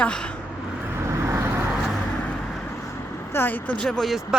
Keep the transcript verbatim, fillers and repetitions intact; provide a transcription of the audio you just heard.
Tak, i to drzewo jest